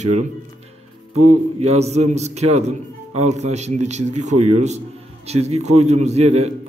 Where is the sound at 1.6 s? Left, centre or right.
Right.